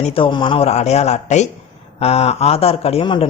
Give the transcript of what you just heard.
தனித்துவமான ஒரு அடையாள அட்டை, ஆதார் கார்டையும் அண்ட்.